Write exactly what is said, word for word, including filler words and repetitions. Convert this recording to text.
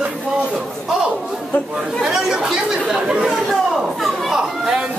Oh! And are you okay with that? No! Ah, and